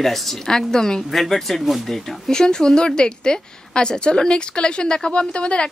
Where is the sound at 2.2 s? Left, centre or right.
Centre.